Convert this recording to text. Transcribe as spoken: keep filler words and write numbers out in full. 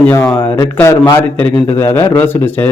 கொஞ்சம் red colour மாதிரி தெரியுன்றதுக்காக rose.